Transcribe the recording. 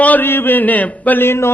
ရီပင်နှင့် ပလ္လင်တော